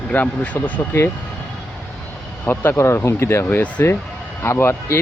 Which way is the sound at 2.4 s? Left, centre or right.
Left.